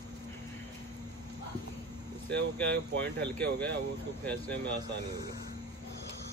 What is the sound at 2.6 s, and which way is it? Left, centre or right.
Speech, right.